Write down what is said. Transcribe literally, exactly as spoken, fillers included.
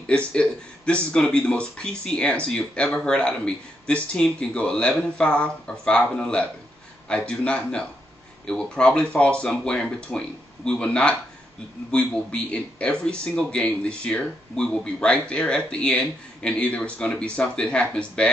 It's it, this is gonna be the most P C answer you've ever heard out of me. This team can go eleven and five or five and eleven. I do not know. It will probably fall somewhere in between. We will not. We will be in every single game this year. We will be right there at the end, and either it's gonna be something happens bad.